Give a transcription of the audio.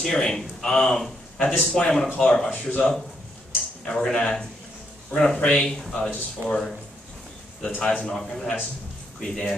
Hearing. At this point, I'm going to call our ushers up, and we're gonna pray just for the tithes and offering. I'm going to ask Kuya Dan.